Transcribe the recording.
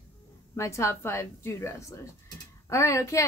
My top 5 dude wrestlers. Alright, okay.